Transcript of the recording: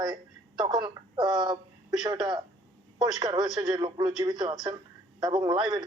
তখন বিষয়টা পরিষ্কার হয়েছে যে লোকগুলো জীবিত আছেন এবং লাইভের।